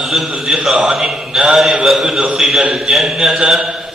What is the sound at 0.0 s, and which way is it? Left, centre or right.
Speech, centre.